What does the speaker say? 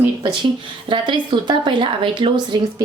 Minute પછી રાત્રે સૂતા પહેલાં આ weight loss rings.